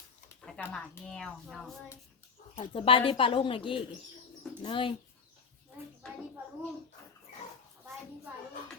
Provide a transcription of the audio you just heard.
แล้วก็หมากแงวเนาะ สบายดีป่าลุงนะกี้เนย สบายดีป่าลุง สบายดีป่าลุง